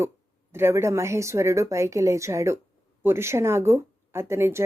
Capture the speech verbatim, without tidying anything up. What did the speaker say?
ద్రవిడ మహేశ్వరుడు పైకి లేచాడు. పురుషనాగు అతని.